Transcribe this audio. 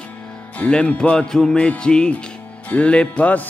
L'aime pas tout métique, les pas.